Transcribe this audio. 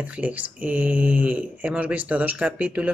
Netflix y hemos visto dos capítulos.